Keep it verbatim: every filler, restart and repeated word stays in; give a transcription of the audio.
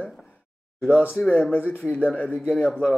Sülasi veya mezit fiillerin edilgen yapılar.